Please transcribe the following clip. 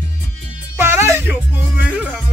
Para yo poder.